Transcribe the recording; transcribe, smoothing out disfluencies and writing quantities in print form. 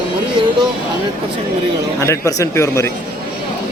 ಮರಿ ಎರಡು 100% ಮರಿಗಳು. 100% ಪ್ಯೂರ್ ಮರಿ.